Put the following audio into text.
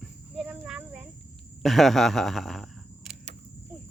เรือดำน้ำแหวน